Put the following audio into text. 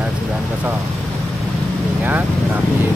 90. Ingat, rapi.